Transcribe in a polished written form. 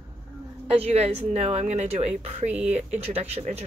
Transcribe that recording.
As you guys know, I'm gonna do a pre-introduction.